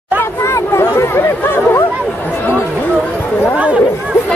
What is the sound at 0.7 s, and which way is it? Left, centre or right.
Chatter, left.